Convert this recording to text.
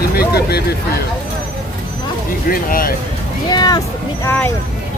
He make good baby for you. He green eye. Yes, big eye.